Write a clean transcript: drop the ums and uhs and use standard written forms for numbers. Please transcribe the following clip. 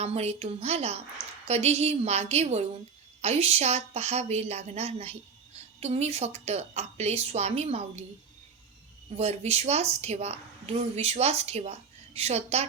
त्यामुळे तुम्हाला कधीही मागे वळून आयुष्यात पाहावे लागणार नाही. तुम्ही फक्त आपले स्वामी माऊली वर विश्वास ठेवा, दृढ विश्वास ठेवा, श्रद्धा.